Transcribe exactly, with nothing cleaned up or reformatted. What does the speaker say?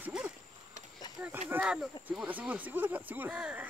Segura. Tô segurando. Segura, segura, segura, cara, segura.